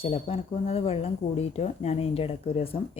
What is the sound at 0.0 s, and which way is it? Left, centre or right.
Speech, left.